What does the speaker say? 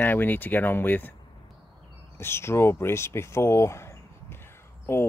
Now we need to get on with the strawberries before all